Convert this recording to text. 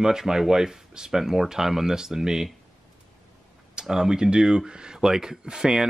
Much my wife spent more time on this than me. We can do like fan